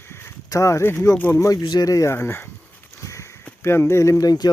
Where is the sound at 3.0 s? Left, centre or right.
Left.